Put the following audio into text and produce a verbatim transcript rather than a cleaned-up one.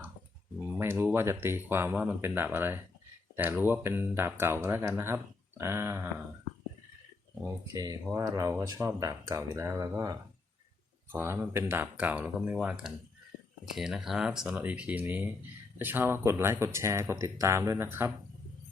ไม่รู้ว่าจะตีความว่ามันเป็นดาบอะไร แต่รู้ว่าเป็นดาบเก่าก็แล้วกันนะครับ อ่า โอเค เพราะว่าเราก็ชอบดาบเก่าอยู่แล้ว แล้วก็ ขอให้มันเป็นดาบเก่าแล้วก็ไม่ว่ากัน โอเคนะครับสำหรับ อี พี นี้ ถ้าชอบก็กดไลค์กดแชร์กดติดตามด้วยนะครับ